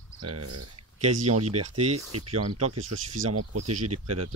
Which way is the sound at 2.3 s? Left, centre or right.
Right.